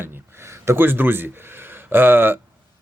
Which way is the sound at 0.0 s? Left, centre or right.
Right.